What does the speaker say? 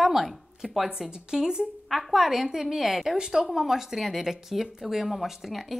Tamanho, que pode ser de 15 a 40 ml. Eu estou com uma amostrinha dele aqui, eu ganhei uma amostrinha e